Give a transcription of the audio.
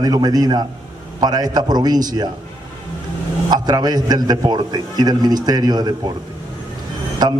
Danilo Medina para esta provincia a través del deporte y del Ministerio de Deporte.